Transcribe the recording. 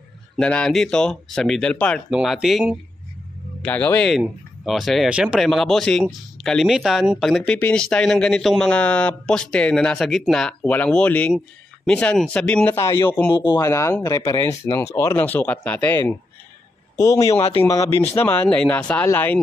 Na nandito sa middle part ng ating gagawin. O, so, syempre mga bossing, kalimitan, pag nagpipinish tayo ng ganitong mga poste na nasa gitna, walang walling, minsan sa beam na tayo kumukuha ng reference or ng sukat natin. Kung yung ating mga beams naman ay nasa align,